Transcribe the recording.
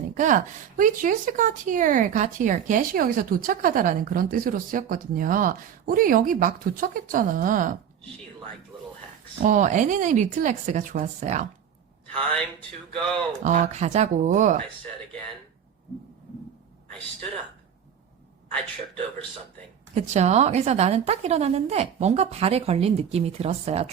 그러니까 we just got here, got here. get이 여기서 도착하다라는 그런 뜻으로 쓰였거든요. 우리 여기 막 도착했잖아. She liked Little Hex. 애니는 Little Hex가 좋았어요. Time to go, 가자고. I said again. I stood up. I tripped over something. 그쵸? 그래서 나는 딱 일어났는데 뭔가 발에 걸린 느낌이 들었어요.